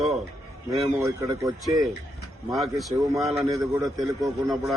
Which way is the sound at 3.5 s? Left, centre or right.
Centre.